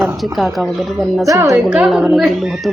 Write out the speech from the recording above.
आमचे काका वगैरे, त्यांना सुद्धा गुलाल लावायला गेलो होतो.